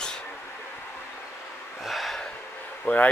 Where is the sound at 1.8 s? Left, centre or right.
Centre.